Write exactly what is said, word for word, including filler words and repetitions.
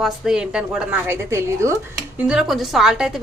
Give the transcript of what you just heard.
వస్తుంది ఏంటని కూడా నాకైతే తెలీదు. ఇందులో కొంచెం సాల్ట్ అయితే.